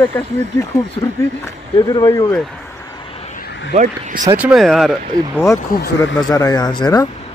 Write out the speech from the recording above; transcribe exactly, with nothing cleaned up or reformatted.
कश्मीर की खूबसूरती ये फिर वही हो गए। बट सच में यार बहुत खूबसूरत नज़ारा है यहाँ से ना।